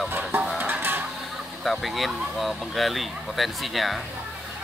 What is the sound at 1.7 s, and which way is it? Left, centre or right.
Speech, centre.